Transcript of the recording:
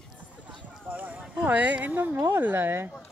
Oh, e non molla, eh.